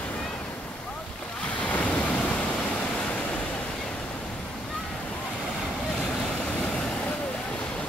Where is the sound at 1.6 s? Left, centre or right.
Left.